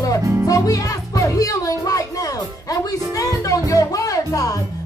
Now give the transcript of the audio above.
Lord. So we ask for healing right now, and we stand on your word, God.